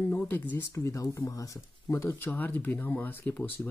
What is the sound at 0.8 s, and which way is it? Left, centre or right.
Speech, left.